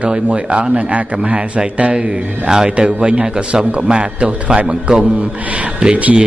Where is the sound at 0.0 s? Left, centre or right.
Right.